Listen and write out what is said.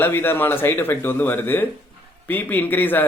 விதமான side effect வந்து வருது. BP increase.